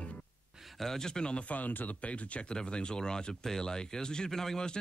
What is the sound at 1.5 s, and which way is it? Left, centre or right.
Speech, left.